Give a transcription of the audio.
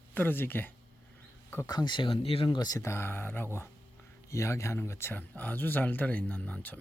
떨어지게 극황색은 이런 것이다 라고 이야기하는 것처럼 아주 잘 들어있는 난초.